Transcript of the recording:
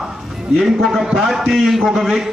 ఇంకొక పార్టీ, ఇంకొక వ్యక్తి.